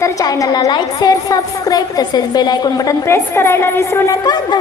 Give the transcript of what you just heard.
तर चॅनलला like, share, subscribe तसेच bell icon button press करायला विसरू नका.